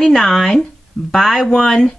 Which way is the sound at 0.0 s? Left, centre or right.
Centre.